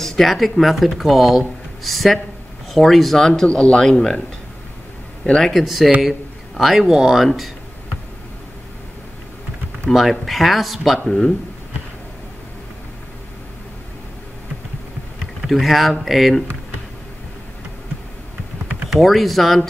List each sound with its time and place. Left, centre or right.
0.0 s speech: centre
3.4 s speech: left
5.5 s a man's voice: centre
9.9 s speech: centre
15.5 s speech: centre
18.9 s speech: centre